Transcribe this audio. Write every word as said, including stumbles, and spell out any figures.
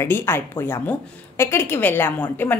Ready అయిపోయాము. ఎక్కడికి వెళ్ళాము అంటే మన.